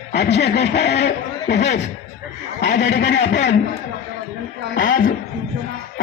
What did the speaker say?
अतिशय कष्ट आहे. तसेच आज या ठिकाणी आपण आज.